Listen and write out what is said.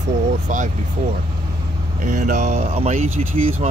4 or 5 before. And on my EGTs,